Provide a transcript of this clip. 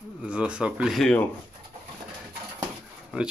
Засопливил. Ну.